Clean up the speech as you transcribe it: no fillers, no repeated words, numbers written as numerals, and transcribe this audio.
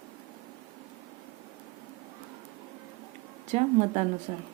च्या मतानुसार.